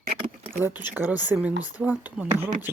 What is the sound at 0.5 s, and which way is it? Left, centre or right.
Speech, right.